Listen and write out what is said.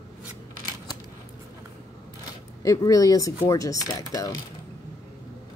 It really is a gorgeous deck, though.